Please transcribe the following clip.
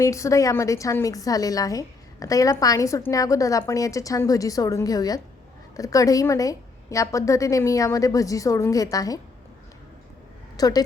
मीठसुद्धा यामध्ये छान मिक्स झालेलं आहे. आता याला पाणी सुटण्या अगोदर आपण याचे छान भजी सोडून घेऊयात. तर कढईमध्ये या पद्धतीने मी यामध्ये भजी सोडून घेत आहे. छोटे.